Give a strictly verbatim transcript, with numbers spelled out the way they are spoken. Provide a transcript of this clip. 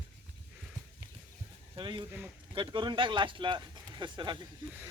सगळे येऊ दे मग. कट करून टाक लास्टला. सर आले.